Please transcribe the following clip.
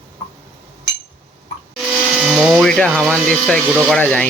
মৌরিটা হামান দিস্তায় গুঁড়ো করা যায়।